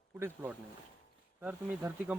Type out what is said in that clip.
कुठेच प्लॉट नाही. तर तुम्ही धरती.